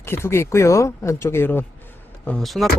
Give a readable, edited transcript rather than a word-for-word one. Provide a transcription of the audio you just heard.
이렇게 두 개 있고요. 안쪽에 이런 수납.